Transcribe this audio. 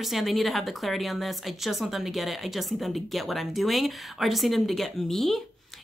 Understand they need to have the clarity on this. I just want them to get it. I just need them to get what I'm doing, or I just need them to get me.